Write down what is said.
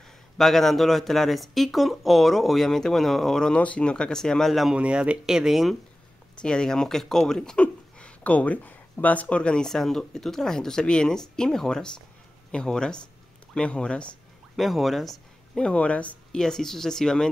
Va ganando los estelares. Y con oro, obviamente, bueno, oro no, sino que acá se llama la moneda de Edén. Sí, ya digamos que es cobre. Cobre. Vas organizando tu traje. Entonces vienes y mejoras, mejoras, mejoras, mejoras, mejoras y así sucesivamente.